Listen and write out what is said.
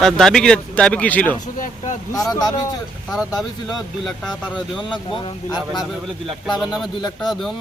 তার দাবি কি ছিল? তারা দাবি ছিল 2 লাখ টাকা তারা দেওয়ান লাগবো, আর ক্লাবের নামে 2 লাখ টাকা দেওয়ান।